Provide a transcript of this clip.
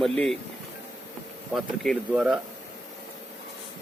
మళ్ళీ పాత్రికేయుల ద్వారా.